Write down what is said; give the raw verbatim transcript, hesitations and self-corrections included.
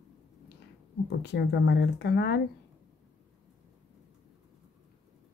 Um pouquinho do amarelo canário.